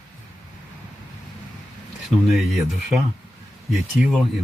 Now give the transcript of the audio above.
Тобто в неї є душа, є тіло, і